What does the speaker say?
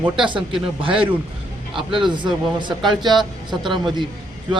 मोठ्या संख्येनं बाहेर येऊन आपल्याला जसं बाबा सकाळच्या सत्रामध्ये किंवा.